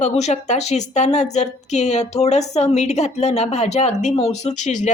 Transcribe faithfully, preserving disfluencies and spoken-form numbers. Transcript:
बघू शकता, शिजताना जर की थोडंसं मीठ घातलं ना, भाज्या अगदी मऊसूत शिजल्या.